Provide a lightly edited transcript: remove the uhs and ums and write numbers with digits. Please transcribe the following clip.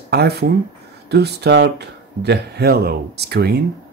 iPhone to start the hello screen.